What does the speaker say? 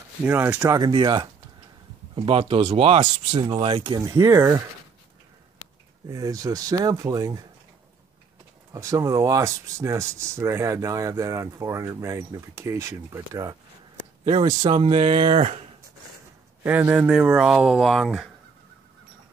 You know, I was talking to you about those wasps and the like, and here is a sampling of some of the wasps' nests that I had. Now I have that on 400 magnification, but there was some there, and then they were all along.